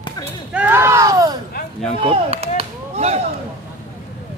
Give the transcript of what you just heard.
Nyangkut.